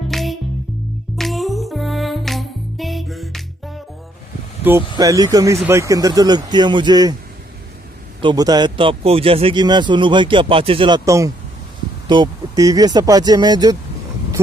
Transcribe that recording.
तो पहली कमी इस बाइक के अंदर जो लगती है मुझे, तो बताया तो आपको, जैसे कि मैं सोनू भाई की अपाचे चलाता हूँ तो TVS Apache में जो